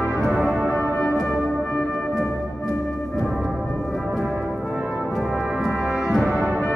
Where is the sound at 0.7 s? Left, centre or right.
Left.